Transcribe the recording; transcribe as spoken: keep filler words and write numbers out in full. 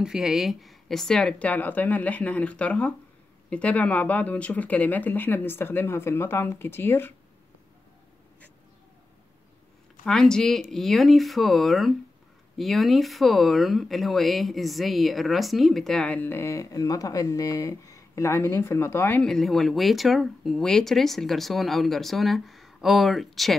فيها إيه السعر بتاع الأطعمة اللي إحنا هنختارها. نتابع مع بعض ونشوف الكلمات اللي إحنا بنستخدمها في المطعم كتير. عندي uniform، uniform اللي هو إيه؟ الزي الرسمي بتاع المطعم، العاملين في المطاعم، اللي هو ال waiter، waitress، الجرسون أو الجرسونة، or chef.